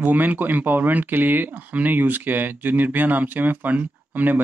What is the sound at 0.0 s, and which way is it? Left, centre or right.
Speech, right.